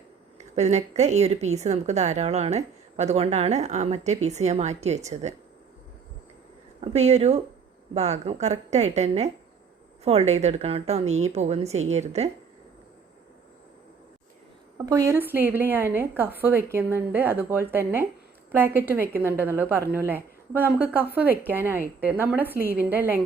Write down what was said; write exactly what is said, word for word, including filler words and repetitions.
അപ്പോൾ ഇതിനൊക്കെ ഈ ഒരു പീസ് നമുക്ക് ധാരാളമാണ്. അപ്പോൾ അതുകൊണ്ടാണ് ആ മറ്റേ പീസ് ഞാൻ മാറ്റി വെച്ചത്. അപ്പോൾ ഈ ഒരു ഭാഗം കറക്റ്റായിട്ട് തന്നെ ഫോൾഡ് ചെയ്തെടുക്കണം കേട്ടോ, നീങ്ങി പോകുമെന്ന് ചെയ്യരുത്. അപ്പോൾ ഈ ഒരു സ്ലീവിൽ ഞാൻ കഫ് വെക്കുന്നുണ്ട്, അതുപോലെ തന്നെ പ്ലാക്കറ്റും വെക്കുന്നുണ്ട് എന്നുള്ളത് പറഞ്ഞു അല്ലേ. അപ്പോൾ നമുക്ക് കഫ് വെക്കാനായിട്ട് നമ്മുടെ സ്ലീവിന്റെ ലെങ്ത്.